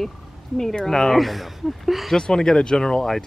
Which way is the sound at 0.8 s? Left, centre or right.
Left.